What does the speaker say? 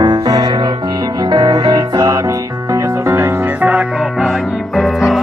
Szerokimi ulicami niosą szczęście zakochani.